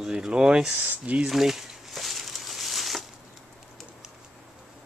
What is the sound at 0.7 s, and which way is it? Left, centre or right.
Speech, right.